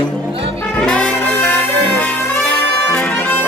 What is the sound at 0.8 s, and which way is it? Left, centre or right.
Brass instrument, centre.